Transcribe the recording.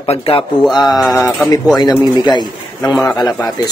Pagka po kami po ay namimigay ng mga kalapate.